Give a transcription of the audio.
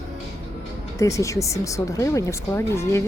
1700 гривень, і в складі є.